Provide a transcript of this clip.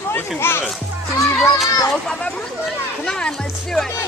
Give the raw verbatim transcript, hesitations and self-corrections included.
Looking good. Can you rope both of them? Come on, let's do it.